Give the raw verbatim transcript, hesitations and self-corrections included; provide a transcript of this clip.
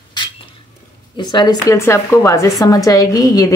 इस वाले स्केल से आपको वाज़ेह समझ आएगी। ये।